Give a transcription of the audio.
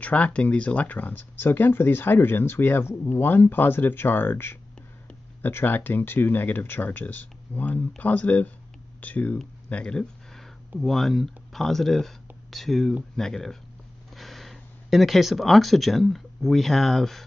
Attracting these electrons. So again, for these hydrogens, we have one positive charge attracting two negative charges. One positive, two negative. One positive, two negative. In the case of oxygen, we have